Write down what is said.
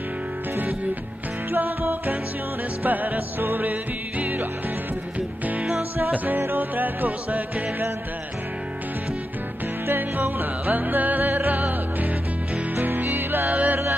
Yo hago canciones para sobrevivir. No sé hacer otra cosa que cantar. Tengo una banda de rock y la verdad.